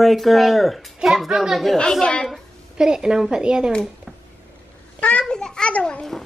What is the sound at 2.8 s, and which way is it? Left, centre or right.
Speech, centre.